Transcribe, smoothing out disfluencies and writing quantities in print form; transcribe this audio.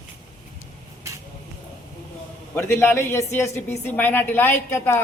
వర్ధిల్లాలి SC ST BC మైనార్టీల ఐక్యత.